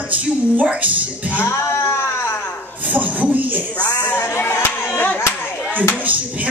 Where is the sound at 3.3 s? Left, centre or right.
Right.